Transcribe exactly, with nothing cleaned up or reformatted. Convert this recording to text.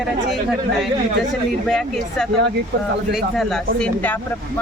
अत्याचाराची घटना आहे. जसं निर्भया केसचा तो उल्लेख झाला, सेम त्या.